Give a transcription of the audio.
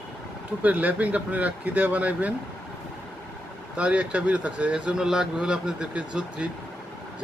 টুপের ল্যাপিংটা আপনারা কী দিয়ে বানাইবেন তারই একটা ভিডিও থাকছে। এর জন্য লাগবে হলো আপনাদেরকে যন্ত্রিক।